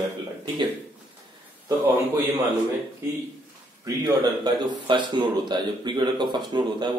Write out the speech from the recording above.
ठीक है। तो हमको ये मालूम है कि प्री ऑर्डर का जो फर्स्ट नोड होता है, जो प्री ऑर्डर का फर्स्ट नोड होता है, वो।